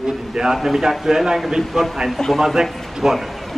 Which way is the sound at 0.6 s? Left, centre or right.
Centre.